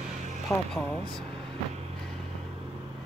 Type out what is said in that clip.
Pawpaws.